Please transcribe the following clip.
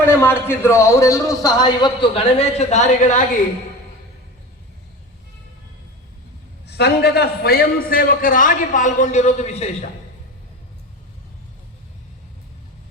ಮಾಡ್ತಿದ್ರು ಅವರೆಲ್ಲರೂ ಸಹ ಇವತ್ತು ಗಣವೇಶಧಾರಿಗಳಾಗಿ ಸಂಘದ ಸ್ವಯಂ ಸೇವಕರಾಗಿ ಪಾಲ್ಗೊಂಡಿರೋದು ವಿಶೇಷ.